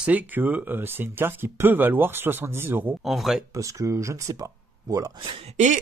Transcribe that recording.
Que c'est une carte qui peut valoir 70 € en vrai, parce que je ne sais pas. Voilà. Et